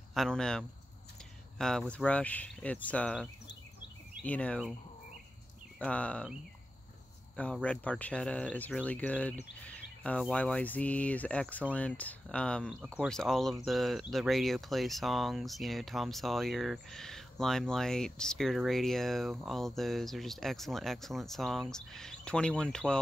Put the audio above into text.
I don't know. With Rush, it's, you know, Red Barchetta is really good. YYZ is excellent. Of course, all of the radio play songs, you know, Tom Sawyer, Limelight, Spirit of Radio, all of those are just excellent, excellent songs. 2112